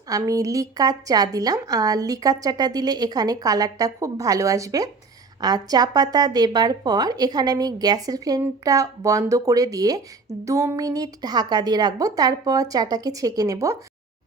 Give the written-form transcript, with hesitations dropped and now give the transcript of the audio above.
আমি লিকার চা দিলাম, আর লিকার চাটা দিলে এখানে কালারটা খুব ভালো আসবে। আর চা পাতা দেবার পর এখানে আমি গ্যাসের ফ্লেমটা বন্ধ করে দিয়ে 2 মিনিট ঢাকা দিয়ে রাখবো। তারপর চাটাকে ছেঁকে নেব।